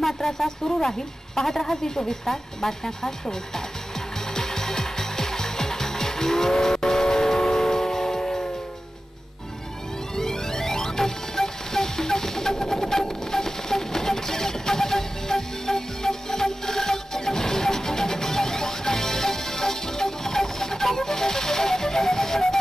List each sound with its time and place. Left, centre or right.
0.0 s speech: centre
4.3 s music: centre
10.1 s music: centre